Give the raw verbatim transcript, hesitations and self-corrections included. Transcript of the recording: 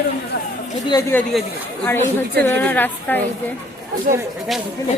আর এই হচ্ছে বেরোনোর রাস্তা, এই যে।